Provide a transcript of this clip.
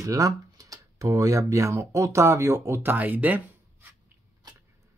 Poi abbiamo Ottavio Otaide.